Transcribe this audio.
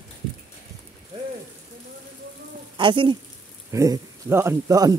Ayo sini. Lon, lon.